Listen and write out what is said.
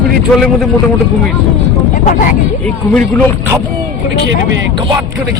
জলের মধ্যে মোটা মোটা কুমির, এই কুমিরগুলো খাবো করে খেয়ে নেবে, কাবাত করে।